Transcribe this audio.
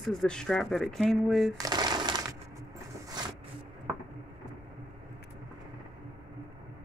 This is the strap that it came with.